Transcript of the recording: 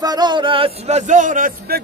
فرار است و زار است.